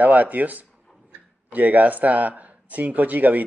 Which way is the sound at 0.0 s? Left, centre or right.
Right.